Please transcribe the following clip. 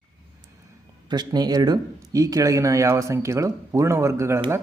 ಪ್ರಶ್ನೆ 2, ಈ ಕೆಳಗಿನ ಯಾವ ಸಂಖ್ಯೆಗಳು ಪೂರ್ಣವರ್ಗಗಳಲ್ಲ?